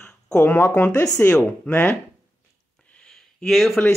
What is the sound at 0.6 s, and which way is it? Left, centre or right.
Speech, left.